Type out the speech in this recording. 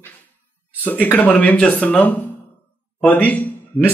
So ఇక్కడ మనం ఏం చేస్తున్నాం, 10.